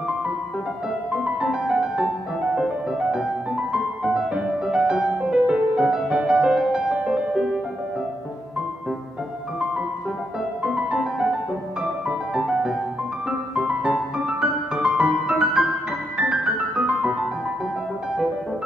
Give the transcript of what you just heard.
(no speech)